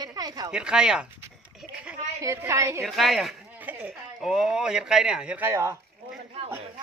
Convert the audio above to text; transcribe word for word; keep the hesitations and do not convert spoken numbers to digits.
เห็ดไข่อ่ะ เห็ดไข่ เห็ดไข่อ่ะ โอ้เห็ดไข่เนี่ยเห็ดไข่เหรอ?